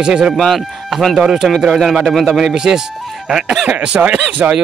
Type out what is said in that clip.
विशेष रूपमा आफन्तहरू इष्टमित्रहरूजनबाट पनि तपाईँले विशेष सहयोग।